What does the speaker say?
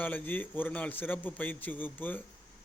ஒரு நாள் சிறப்பு பயிற்சி வகுப்பு.